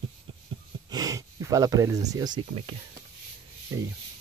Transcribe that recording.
E fala pra eles assim, eu sei como é que é. E aí.